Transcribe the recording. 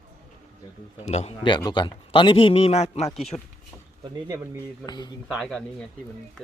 เดี๋ยวดูทรง เดี๋ยวเลือกดูกัน ตอนนี้พี่มีมากี่ชุด ตอนนี้เนี่ยมันมียิงซ้ายกันนี่ไงที่มัน